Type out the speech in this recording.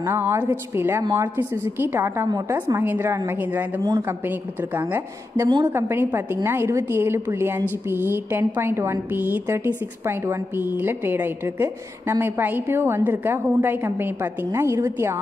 ஆர்ஹெச்பியில் Maruti Suzuki, Tata Motors, Mahindra and Mahindra இந்த மூணு company கொடுத்துருக்காங்க. இந்த மூணு கம்பெனி பார்த்தீங்கன்னா 27.5 PE, 10.1 PE, 36.1 பிஇயில் trade ஆகிட்டு இருக்கு. நம்ம இப்போ ஐபிஓ வந்திருக்க ஹூண்டாய் கம்பெனி பார்த்தீங்கன்னா இருபத்தி